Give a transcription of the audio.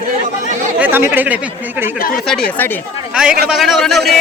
ए थांब, इकडे इकडे इकडे इकडे, थोडं साईड आहे, साईड आहे. हा, इकडे बघा नवरा नवरी.